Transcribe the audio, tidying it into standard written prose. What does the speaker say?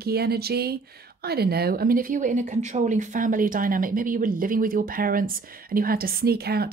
Energy. I don't know. I mean, if you were in a controlling family dynamic, maybe you were living with your parents and you had to sneak out.